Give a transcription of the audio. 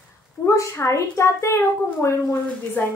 পুরো শাড়িটাতে এরকম ময়ূর ময়ূর ডিজাইন।